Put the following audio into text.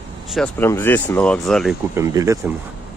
Сейчас прямо здесь на вокзале купим билет ему.